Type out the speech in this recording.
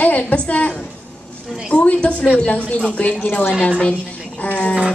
Ayun, basta go with the flow lang, feeling ko yung ginawa namin.